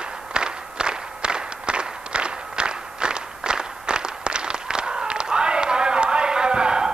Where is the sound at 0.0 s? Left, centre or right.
Right.